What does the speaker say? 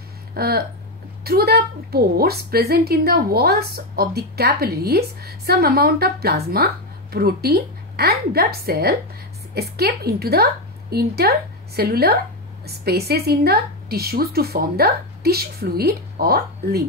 Through the pores present in the walls of the capillaries, some amount of plasma, protein and blood cell escape into the intercellular spaces in the tissues to form the tissue fluid or lymph.